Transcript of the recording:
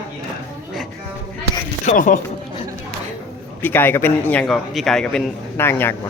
โอ้ ปีกายก็เป็นอิหยังก็ ปีกายก็เป็นนางยักษ์บ่